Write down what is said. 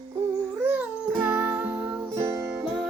กูเรื่องราว